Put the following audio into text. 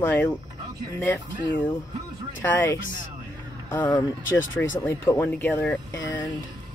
My nephew, Tyce, just recently put one together, and